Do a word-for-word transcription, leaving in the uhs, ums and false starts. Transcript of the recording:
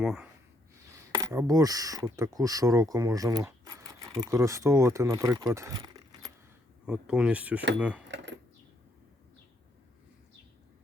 Або ж от таку широку можемо використовувати, наприклад, от повністю сюди.